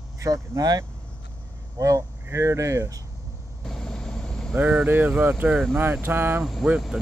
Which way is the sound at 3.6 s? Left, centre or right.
Centre.